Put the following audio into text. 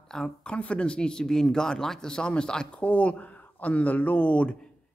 Our confidence needs to be in God. Like the psalmist, I call on the Lord.